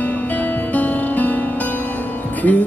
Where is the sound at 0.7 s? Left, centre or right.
Left.